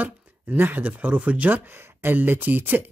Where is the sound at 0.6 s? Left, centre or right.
Right.